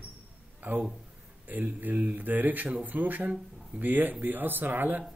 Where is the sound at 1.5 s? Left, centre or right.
Right.